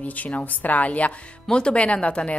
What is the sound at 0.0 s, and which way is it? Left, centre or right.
Speech, left.